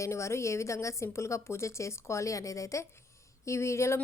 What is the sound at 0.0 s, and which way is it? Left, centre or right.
A woman's voice, left.